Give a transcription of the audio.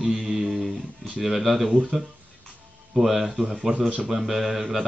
Y si de verdad te gusta, pues tus esfuerzos se pueden ver gratamente.